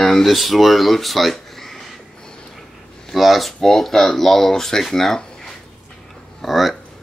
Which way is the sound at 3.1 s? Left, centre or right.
Centre.